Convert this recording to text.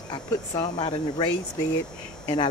I put some out in the raised bed, and I